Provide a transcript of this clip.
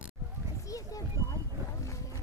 I see a dead body.